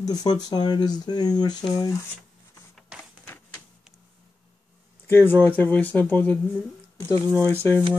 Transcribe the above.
The flip side is the English side. The game's relatively simple. It doesn't really say much.